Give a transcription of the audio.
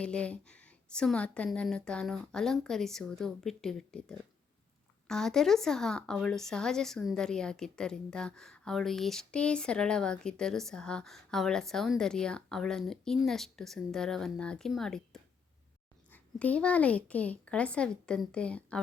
ಮೇಲೆ ಸುಮ ತನ್ನನ್ನು ತಾನು ಅಲಂಕರಿಸುವುದು ಬಿಟ್ಟುಬಿಟ್ಟಿದ್ದಳು. ಆದರೂ ಸಹ ಅವಳು ಸಹಜ ಸುಂದರಿಯಾಗಿದ್ದರಿಂದ ಅವಳು ಎಷ್ಟೇ ಸರಳವಾಗಿದ್ದರೂ ಸಹ ಅವಳ ಸೌಂದರ್ಯ ಅವಳನ್ನು ಇನ್ನಷ್ಟು ಸುಂದರವನ್ನಾಗಿ ಮಾಡಿತ್ತು. ದೇವಾಲಯಕ್ಕೆ ಕಳಸವಿದ್ದಂತೆ.